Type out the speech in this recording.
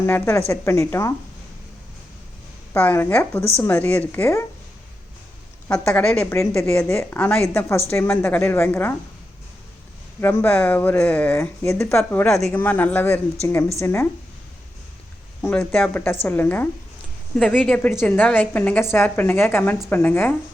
நேரத்தில் செட் பண்ணிட்டோம். பாருங்க, புதுசு மாதிரியே இருக்குது. மற்ற கடையில் எப்படின்னு தெரியாது, ஆனால் இதுதான் ஃபஸ்ட் டைமாக இந்த கடையில் வாங்குகிறோம். ரொம்ப ஒரு எதிர்பார்ப்பை விட அதிகமாக நல்லாவே இருந்துச்சுங்க மிஷினு. உங்களுக்கு தேவைப்பட்டால் சொல்லுங்கள். இந்த வீடியோ பிடிச்சிருந்தால் லைக் பண்ணுங்கள், ஷேர் பண்ணுங்கள், கமெண்ட்ஸ் பண்ணுங்கள்.